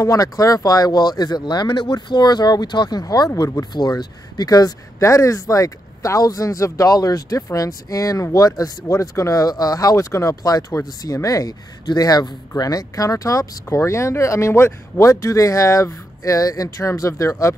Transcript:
Want to clarify, well, is it laminate wood floors or are we talking hardwood wood floors? Because that is like thousands of dollars difference in what it's gonna how it's gonna apply towards the CMA. Do they have granite countertops, coriander? I mean, what do they have in terms of their